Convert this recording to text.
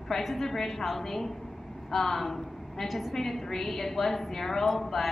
Prices of Ridge housing, anticipated 3, it was 0, but